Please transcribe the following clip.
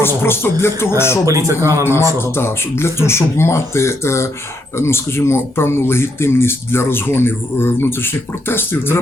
Просто для того, щоб політикана нашого. Для того, щоб мати, ну, скажімо, певну легітимність для розгонів внутрішніх протестів, треба.